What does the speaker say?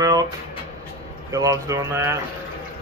Milk. He loves doing that.